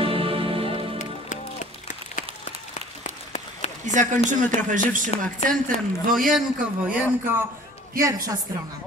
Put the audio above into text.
I zakończymy trochę żywszym akcentem. Wojenko, wojenko, pierwsza strona.